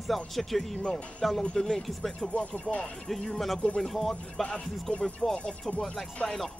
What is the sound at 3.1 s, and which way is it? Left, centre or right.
Music, centre.